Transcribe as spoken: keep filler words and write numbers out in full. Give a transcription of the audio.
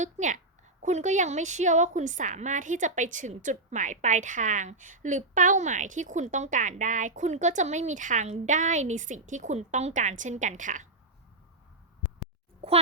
ๆเนี่ยคุณก็ยังไม่เชื่อว่าคุณสามารถที่จะไปถึงจุดหมายปลายทาง หรือเป้าหมายที่คุณต้องการได้ คุณก็จะไม่มีทางได้ในสิ่งที่คุณต้องการเช่นกันค่ะ